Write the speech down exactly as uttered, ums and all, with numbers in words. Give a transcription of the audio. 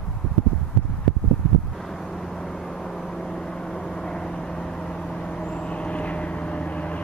(no speech)